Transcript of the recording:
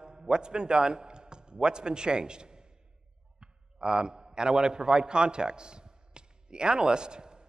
What's been done, what's been changed. And I want to provide context. The analyst